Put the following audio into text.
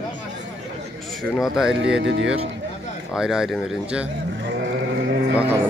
Şuna da 57 diyor. Ayrı ayrı verince. Bakalım.